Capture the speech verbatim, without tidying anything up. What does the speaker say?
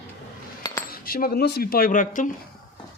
Şimdi bakın nasıl bir pay bıraktım.